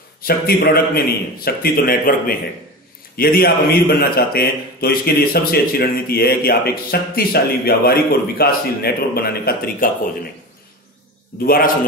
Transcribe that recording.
शक्ति प्रोडक्ट में नहीं है, शक्ति तो नेटवर्क में है। यदि आप अमीर बनना चाहते हैं तो इसके लिए सबसे अच्छी रणनीति यह है कि आप एक शक्तिशाली, व्यावहारिक और विकासशील नेटवर्क बनाने का तरीका खोज लें। दोबारा सुनो।